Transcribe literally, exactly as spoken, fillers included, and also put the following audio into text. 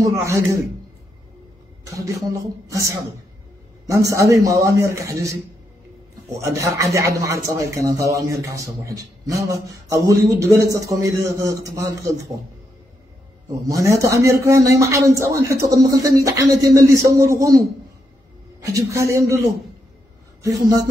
ሃገር እዩ። ተረዲኹም ኣለኹም? ከስሕቕ ናምስ ኣበይ ኣብ ኣሜሪካ ሕጂ ሲ ድሕር ዓዲ ዓዲ መዓር ፀባ ኢልካ ናንታ ኣብ ኣሜሪካ ሕሰቡ። ሕጂ ምናልባት ኣብ ሆሊውድ ዝበለፀት ኮሜዲ ክትበሃል ትኽእል ትኾን። ምክንያቱ ኣሜሪካውያን ናይ መዓርን ፀባን ሕቶ ቅድሚ ክልተ ሚእቲ ዓመት የመሊሶሞ ዝኾኑ፣ ሕጂ ብካሊኦም ደለዉ ሪኹም ናትና።